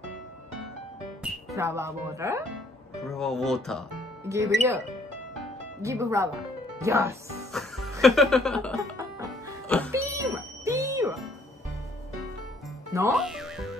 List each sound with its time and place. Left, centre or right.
1.2 s speech: centre
8.9 s music: centre
12.9 s music: centre